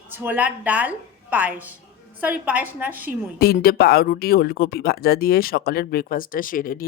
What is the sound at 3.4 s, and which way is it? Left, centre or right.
Speech, left.